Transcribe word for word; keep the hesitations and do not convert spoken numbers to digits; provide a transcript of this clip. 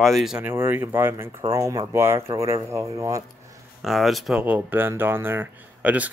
Buy these anywhere. You can buy them in chrome or black or whatever the hell you want. Uh, I just put a little bend on there. I just